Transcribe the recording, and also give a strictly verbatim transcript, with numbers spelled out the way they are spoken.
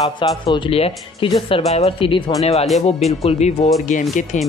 साफ साफ सोच लिया है कि जो सर्वाइवर सीरीज होने वाली है वो बिल्कुल भी वॉर गेम के थीम।